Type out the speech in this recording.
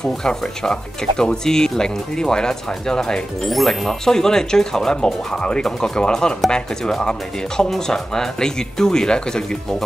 Full coverage 啦，極度之靚，呢啲位咧搽完之後咧係好靚咯。所以如果你追求咧無瑕嗰啲感覺嘅話咧，可能 matte 嗰支會啱你啲。通常咧你越 dewy 咧，佢就越冇咁。